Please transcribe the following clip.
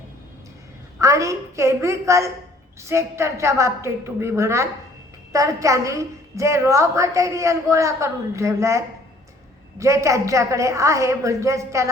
आणि केमिकल सेक्टरच्या बाबतीत तुम्ही म्हणाल तर त्यांनी जे रॉ मटेरियल गोळा करून ठेवलं आहे, जे त्यांच्याकडे आहे, म्हणजेच त्याला.